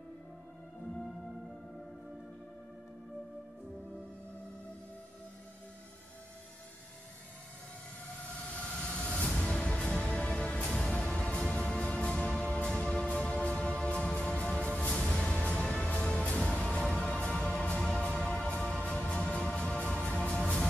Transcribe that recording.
(no speech)